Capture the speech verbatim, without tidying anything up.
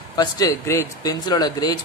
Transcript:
First கிரேஜ், பென்சிலோட கிரேஜ்.